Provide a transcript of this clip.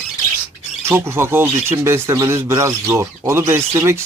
Çok ufak olduğu için beslemeniz biraz zor. Onu beslemek